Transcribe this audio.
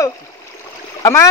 Ama.